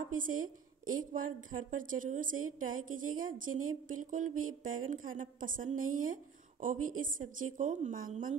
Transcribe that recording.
आप इसे एक बार घर पर ज़रूर से ट्राई कीजिएगा। जिन्हें बिल्कुल भी बैंगन खाना पसंद नहीं है वो भी इस सब्जी को मांग मांग।